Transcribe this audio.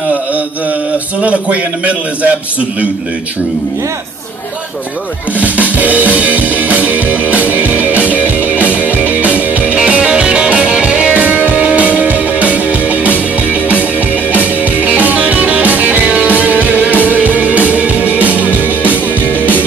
The soliloquy in the middle is absolutely true. Yes. Soliloquy.